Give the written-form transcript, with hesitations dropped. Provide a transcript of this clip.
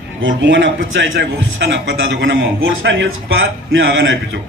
Gol 5 napatja, gol 1 napata jokona mo. Gol 1 nil chipat ine aganaibojok.